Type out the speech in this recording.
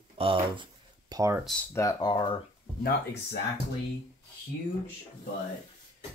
of parts that are not exactly huge, but